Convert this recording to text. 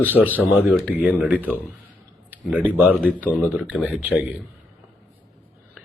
Sir ಸಮಾಧಿ ಒಟ್ಟಿಗೆ ಏನು ನಡೀತೋ, ನಡಿಬಾರ್ದಿತ್ತು ಅನ್ನೋದಕ್ಕಿಂತ ಹೆಚ್ಚಾಗಿ.